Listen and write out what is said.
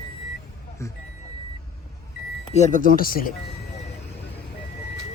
Airbag দুটোটা সেলে।